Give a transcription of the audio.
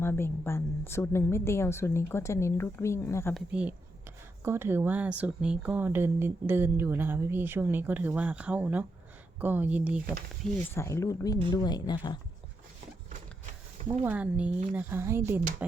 มาแบ่งปันสูตร1เม็ดเดียวสูตรนี้ก็จะเน้นรูดวิ่งนะคะพี่ๆ ก็ถือว่าสูตรนี้ก็เดินเดินอยู่นะคะพี่ๆช่วงนี้ก็ถือว่าเข้าเนาะ ก็ยินดีกับพี่สายรูดวิ่งด้วยนะคะ เมื่อวานนี้นะคะให้เด่นไป